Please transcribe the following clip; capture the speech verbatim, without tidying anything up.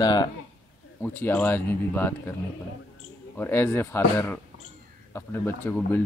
ऊंची आवाज़ में भी बात करनी पड़े और as a father अपने बच्चे को बिल्ड।